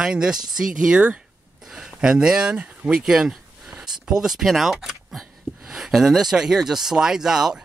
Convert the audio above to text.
Behind this seat here, and then we can pull this pin out, and then this right here just slides out.